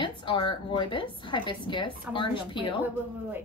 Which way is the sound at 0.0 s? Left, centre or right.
Centre.